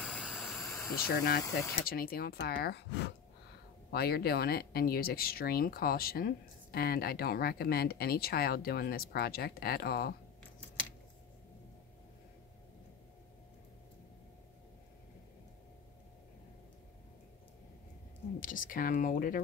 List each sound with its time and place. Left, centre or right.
0.0 s a sound: centre
0.6 s vehicle: centre
1.0 s speech: left
18.4 s speech: left